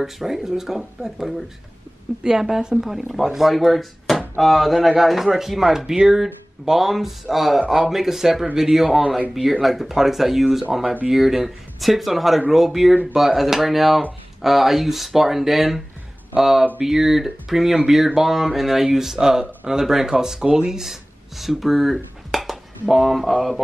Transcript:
Works, right? Is what it's called? Bath Body Works. Yeah, Bath and Body Works. Bath Body Works. Then I got, this is where I keep my beard balms. I'll make a separate video on like beard, like the products I use on my beard and tips on how to grow a beard. But as of right now, I use Spartan Den beard premium beard balm, and then I use another brand called Scully's Super Bomb.